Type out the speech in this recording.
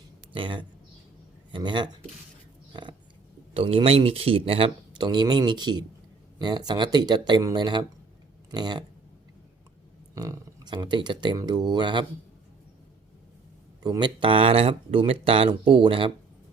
นี่ฮะ เห็นไหมฮะ ตรงนี้ไม่มีขีดนะครับ ตรงนี้ไม่มีขีด นะสังกติจะเต็มเลยนะครับ นี่ฮะ สังกติจะเต็มดูนะครับ ดูเมตตานะครับ ดูเมตตาหลวงปู่นะครับ